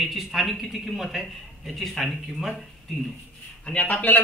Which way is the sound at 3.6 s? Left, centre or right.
Left.